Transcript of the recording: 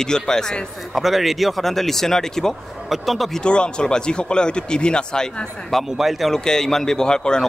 ৰেডিঅ'ত পাই আছে। আপোনালোকে ৰেডিঅ'ৰ সাধাৰণতে লিচেনাৰ দেখিব অত্যন্ত ভিতৰুৱা অঞ্চলৰ পৰা, যিসকলে হয়তো টিভি নাচায় বা মোবাইল তেওঁলোকে ইমান ব্যৱহাৰ কৰে।